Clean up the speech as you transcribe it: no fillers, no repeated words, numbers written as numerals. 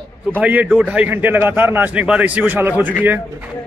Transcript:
तो भाई ये 2-2.5 घंटे लगातार नाचने के बाद ऐसी कुछ हालत हो चुकी है।